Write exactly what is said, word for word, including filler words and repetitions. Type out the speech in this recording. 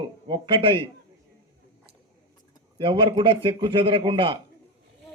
ఒక్కటై ఎవరు కూడా చెక్కు చెదరకుండా.